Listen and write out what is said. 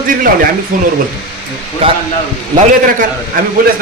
लावले, आम्ही फोनवर बोलतो का लावले का काल आम्ही बोललेच.